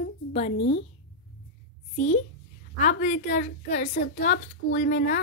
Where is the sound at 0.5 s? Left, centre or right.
Left.